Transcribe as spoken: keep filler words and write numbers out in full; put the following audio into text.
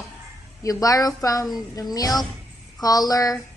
You borrow from the milk, color.